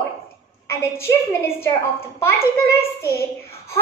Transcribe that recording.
And the Chief Minister of the particular state.